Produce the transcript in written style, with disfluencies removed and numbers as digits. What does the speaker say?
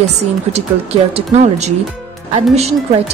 BSc in Critical Care Technology. Admission criteria.